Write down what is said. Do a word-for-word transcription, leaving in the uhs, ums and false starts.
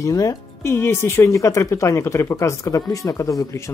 И есть еще индикатор питания, который показывает, когда включено, когда выключено.